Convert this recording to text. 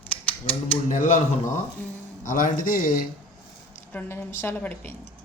2-3 నెలలు అనుకున్నాం, అలాంటిది 2 నిమిషాలు పడిపోయింది.